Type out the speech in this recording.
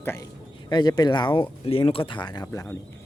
ไก่ก็จะเป็นเล้าเลี้ยงนกกระทานะครับเล้านี้